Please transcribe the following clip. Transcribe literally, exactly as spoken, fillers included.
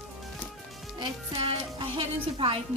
It's a, a hidden surprise.